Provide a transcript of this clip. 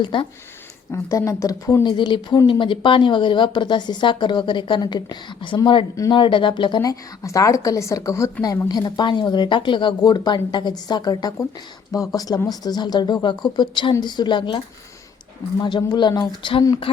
त्यानंतर फोडणी दिली. फोडणीमध्ये पाणी वगैरे वापरत असते, साखर वगैरे, कारण की असं नरड्यात आपल्या का नाही असं अडकल्यासारखं होत नाही. मग ह्यानं पाणी वगैरे टाकलं का, गोड पाणी टाकायचं, साखर टाकून बघा कसला मस्त झाला तर ढोकळा खूपच छान दिसू लागला. माझ्या मुलांना छान खा.